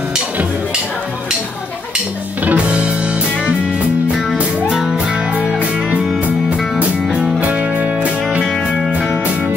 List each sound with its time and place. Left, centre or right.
2.4 s music: right
4.4 s music: right